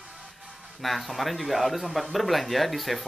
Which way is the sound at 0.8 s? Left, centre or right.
Centre.